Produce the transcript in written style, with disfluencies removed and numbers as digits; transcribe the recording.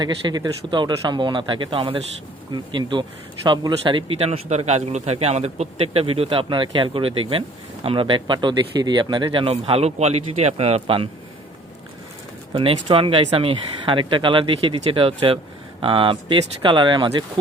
থাকে, সেক্ষেত্রে সুতা ওঠার সম্ভাবনা থাকে। তো আমাদের কিন্তু সবগুলো শাড়ি পিটানো সুতার কাজগুলো থাকে। আমাদের প্রত্যেকটা ভিডিওতে আপনারা খেয়াল করে দেখবেন। আমরা ব্যাকপার্টও দেখিয়ে দিই আপনাদের, যেন ভালো কোয়ালিটিটি আপনারা পান। তো next one guys, আমি আরেকটা কালার দেখিয়ে দিচ্ছি। এটা হচ্ছে পেস্ট কালারের মাঝে। খুব